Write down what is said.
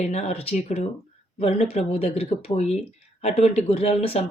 అయిన రుచీకుడు వరుణ ప్రభువు దగ్గరకు పోయి అటువంటి గుర్రాలను.